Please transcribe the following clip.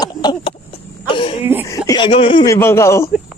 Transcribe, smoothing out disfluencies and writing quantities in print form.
Gagawin mo may bangka oh.